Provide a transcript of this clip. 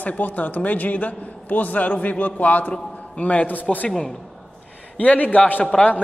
Ser, portanto, medida por 0,4 metros por segundo. E ele gasta para,